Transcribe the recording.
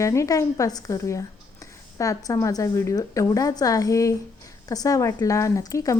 आणि टाईमपास करूया. तर आजचा माझा व्हिडिओ एवढाच आहे. कसा वाटला नक्की.